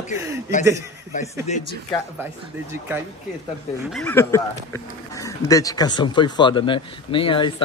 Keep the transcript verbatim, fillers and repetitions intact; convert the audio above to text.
Vai, se, vai se dedicar, vai se dedicar em quê também? Olha lá. Dedicação foi foda, né? Nem ela está.